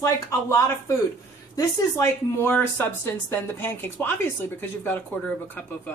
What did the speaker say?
Like a lot of food. This is like more substance than the pancakes. Well, obviously, because you've got a quarter of a cup of